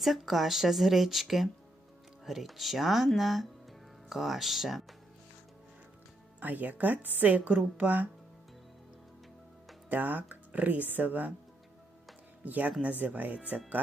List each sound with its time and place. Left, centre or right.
0.0 s speech: centre
6.4 s speech: right
9.9 s speech: right
12.5 s speech: right